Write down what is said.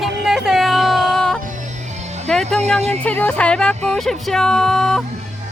힘내세요. 대통령님 치료 잘 받고 오십시오.